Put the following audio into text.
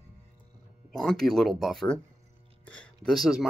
Wonky little buffer. This is my